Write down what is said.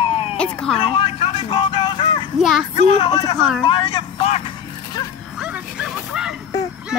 It's a car. You know what, Cubby Bulldozer? Yeah, see? It's a car. Fire, you fuck! Grimace was right.